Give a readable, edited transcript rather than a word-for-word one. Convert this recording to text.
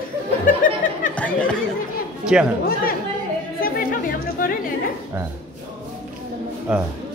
के? सबै ठाउँ भ्याउनु पर्यो नि, होइन?